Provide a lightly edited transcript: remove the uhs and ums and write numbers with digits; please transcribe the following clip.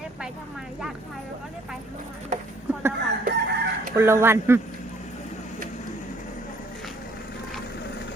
ได้ไปทำไมอยากไปแล้วก็ได้ไปทำไมคนละวัน คนละวัน